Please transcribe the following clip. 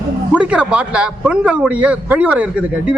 குடிக்கிற பாட்டில் பெண்களுடைய கழிவறை இருக்குதுங்க.